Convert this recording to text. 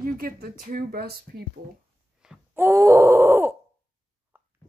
You get the two best people. Oh!